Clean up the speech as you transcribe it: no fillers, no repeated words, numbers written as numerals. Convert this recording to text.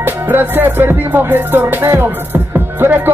Rancé, perdimos el torneo. Pero es